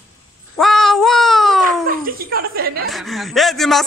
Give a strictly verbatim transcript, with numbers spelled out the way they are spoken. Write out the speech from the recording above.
Wow wow. কি করছে? এ তুই মাছ।